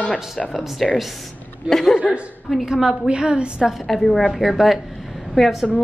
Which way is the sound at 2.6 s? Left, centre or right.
Centre.